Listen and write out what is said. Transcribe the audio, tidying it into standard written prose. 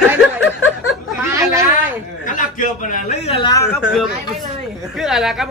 ไว้เลย หมายไว้เลย กำลังเกือบมาแล้ว เรื่องอะไรครับ เกือบ หมายไว้เลย คืออะไรครับ